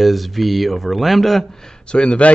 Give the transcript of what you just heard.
Is V over lambda. So in the vacuum,